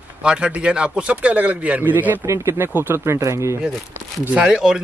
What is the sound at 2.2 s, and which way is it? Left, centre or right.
Speech, right.